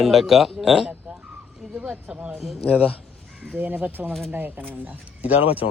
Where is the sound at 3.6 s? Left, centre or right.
Right.